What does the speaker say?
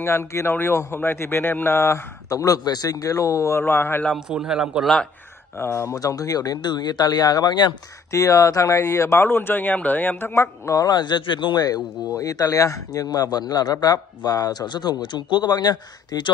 Ankin Audio. Hôm nay thì bên em tổng lực vệ sinh cái lô loa 25 full 25 còn lại, một dòng thương hiệu đến từ Italia các bác nhé. Thì thằng này thì báo luôn cho anh em để anh em thắc mắc, nó là dây chuyền công nghệ của Italia nhưng mà vẫn là rắp ráp và sản xuất thùng ở Trung Quốc các bác nhé. Thì cho